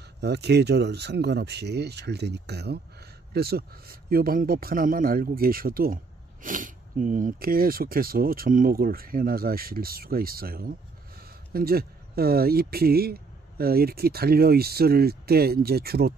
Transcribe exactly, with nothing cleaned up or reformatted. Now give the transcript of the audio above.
어, 계절 상관없이 잘 되니까요. 그래서 이 방법 하나만 알고 계셔도 음, 계속해서 접목을 해 나가실 수가 있어요. 이제 어, 잎이 어, 이렇게 달려 있을 때 이제 주로.